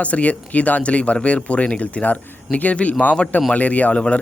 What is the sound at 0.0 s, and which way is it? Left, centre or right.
A man's voice, left.